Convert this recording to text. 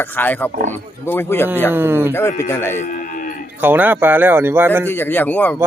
ขายครับผม บ่มีผู้อยากเลี้ยง จักมันเป็นจังได เข้านาปลาแล้วนี่ว่ามัน ที่อยากเลี้ยงงัว